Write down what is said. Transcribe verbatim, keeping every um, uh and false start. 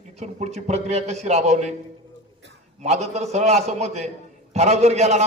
इथून पुढची प्रक्रिया कशी राबवली? माझं तर सरळ असं मत आहे, ठराव जर गेला ना.